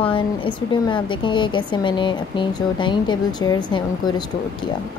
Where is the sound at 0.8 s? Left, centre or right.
Centre.